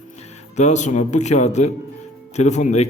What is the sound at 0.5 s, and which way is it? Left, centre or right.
A man's voice, left.